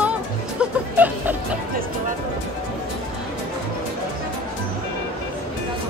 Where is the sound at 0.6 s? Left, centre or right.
Centre.